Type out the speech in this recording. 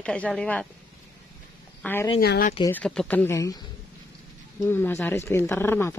Gak iso liwat. Airnya nyala, guys, kebeken kae. Mas Aris pinter.